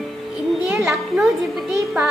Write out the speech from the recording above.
இந்திய லக்னோ ஜிபிடி.